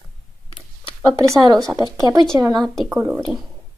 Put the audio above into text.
Ho presa rosa perché poi c'erano altri colori.